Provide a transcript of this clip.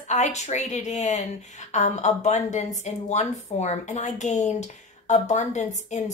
I traded in abundance in one form and I gained abundance in